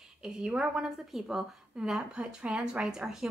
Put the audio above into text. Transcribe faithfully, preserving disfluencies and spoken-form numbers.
If you are one of the people that put trans rights are human